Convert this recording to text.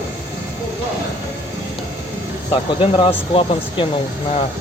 Так, один раз клапан скинув на